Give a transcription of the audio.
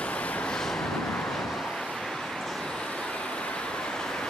(no speech)